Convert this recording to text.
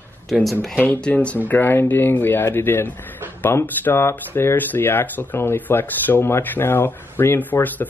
Doing some painting, some grinding. We added in bump stops there so the axle can only flex so much now. Reinforced the